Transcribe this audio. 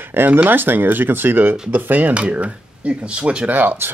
And the nice thing is you can see the fan here. You can switch it out.